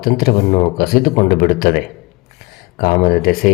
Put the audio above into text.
ಸ್ವಾತಂತ್ರ್ಯವನ್ನು ಕಸಿದುಕೊಂಡು ಬಿಡುತ್ತದೆ. ಕಾಮದ ದೆಸೆ.